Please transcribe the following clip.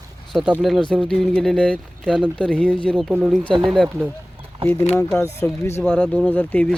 स्वतः आपल्या नर्सरीवरती येऊन गेलेले आहेत. त्यानंतर ही जी रोपं लोडिंग चाललेलं आहे आपलं, हे दिनांक आज 26/12/2023.